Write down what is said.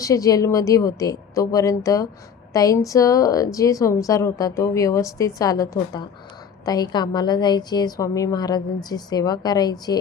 जेलमध्ये होते तोपर्यंत ताईंचं जे संसार होता तो व्यवस्थित चालत होता. ताई कामाला जायचे, स्वामी महाराजांची सेवा करायचे.